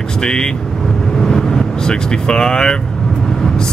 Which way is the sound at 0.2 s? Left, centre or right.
Centre.